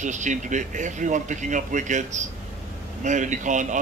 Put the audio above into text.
Team today, everyone picking up wickets. Meher Ali Khan,